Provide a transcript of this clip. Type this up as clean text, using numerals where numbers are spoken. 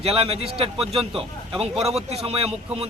জেলা ম্যাজিস্ট্রেট পর্যন্ত এবং পরবর্তী সময়ে মুখ্যমন্ত্রী।